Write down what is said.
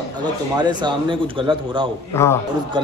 अगर तुम्हारे सामने कुछ गलत हो रहा हो और उस